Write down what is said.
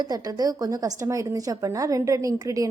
தட்டுறது கொஞ்சம் கஷ்டமாக இருந்துச்சு அப்படின்னா ரெண்டு ரெண்டு இன்க்ரீடியன்ட்.